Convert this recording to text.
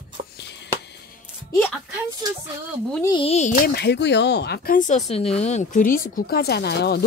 이 아칸소스 무늬 얘 말고요. 아칸소스는 그리스 국화잖아요.